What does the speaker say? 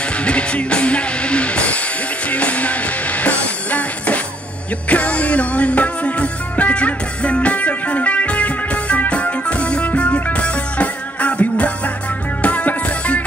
Look at you now, look at me. Look at you now, how you like that? You curl it all in your hand, package it up, let me so honey. Come and get something into your being. I'll be right back. Back.